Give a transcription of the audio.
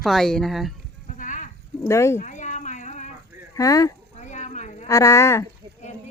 ไฟนะคะ เด้ย ฮะ อะไร?